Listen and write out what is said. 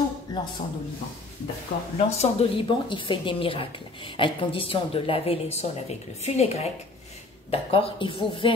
L'encens d'oliban, d'accord? L'encens d'oliban, il fait des miracles, à condition de laver les sols avec le fenugrec, d'accord? Et vous verrez.